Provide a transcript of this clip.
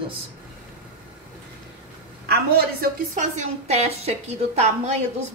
Amores, eu quis fazer um teste aqui do tamanho dos